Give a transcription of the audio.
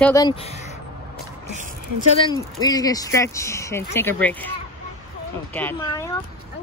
Until then, we're just gonna stretch and take a break. Oh God.